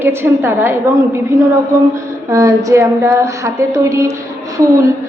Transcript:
এঁকেছেন তারা এবং বিভিন্ন রকম যে আমরা হাতে তৈরি ফুল।